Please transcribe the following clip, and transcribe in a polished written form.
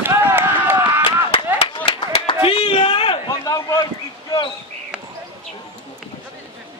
Vieren! One down, boys, let's go!